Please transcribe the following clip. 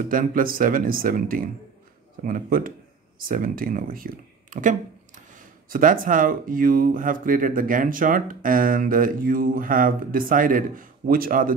So 10 plus 7 is 17. So I'm going to put 17 over here. Okay. So that's how you have created the Gantt chart, and you have decided which are the